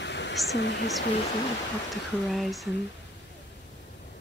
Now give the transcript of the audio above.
The sun has risen above the horizon.